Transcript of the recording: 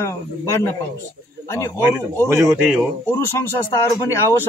बाँड्न पाओस्। अनि खोजेको त्यही हो। अरू सङ्घ संस्थाहरू पनि आओस्।